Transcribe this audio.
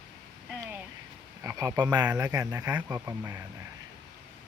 อะไรอะ เอาพอประมาณแล้วกันนะคะ พอประมาณอ่ะ